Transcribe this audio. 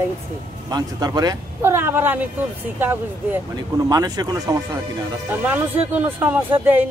ভাঙছে, তারপরে ওরা আবার আমি তুলছি কাগজ দিয়ে। মানে কোনো মানুষের কোনো সমস্যা হয় কিনা রাস্তায়? মানুষের কোনো সমস্যা দেয়।